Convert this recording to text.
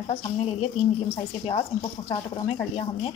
पास हमने ले लिए 3 मीडियम साइज़ के प्याज, इनको 4 टुकड़ों में कर लिया हमने।